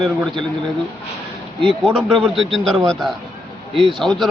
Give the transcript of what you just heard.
కూడా చెల్లించలేదు. ఈ కూటమి ప్రభుత్వం వచ్చిన తర్వాత ఈ సంవత్సరం.